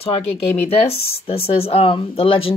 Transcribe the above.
Target gave me this. This is the